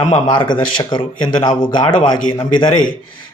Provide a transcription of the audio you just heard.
ನಮ್ಮ ಮಾರ್ಗದರ್ಶಕರು ಎಂದು ನಾವು ಗಾಢವಾಗಿ ನಂಬಿದರೆ.